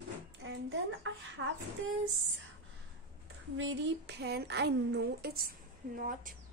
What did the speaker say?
And then I have this pretty pen. I know it's not